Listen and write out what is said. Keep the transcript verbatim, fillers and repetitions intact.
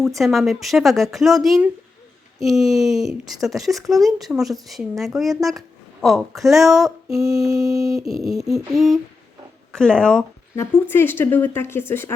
Półce mamy przewagę Claudine i czy to też jest Claudine, czy może coś innego jednak? O, Cleo i, i, i, i, i Cleo. Na półce jeszcze były takie coś.